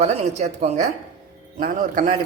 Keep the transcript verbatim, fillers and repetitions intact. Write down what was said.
நீங்கள் சேர்த்துக்கோங்க. நானும் ஒரு கண்ணாடி.